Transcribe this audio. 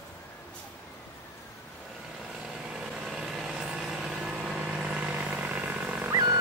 (no speech)